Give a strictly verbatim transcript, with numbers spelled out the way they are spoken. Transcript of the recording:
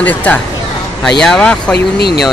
¿Dónde está? Allá abajo hay un niño.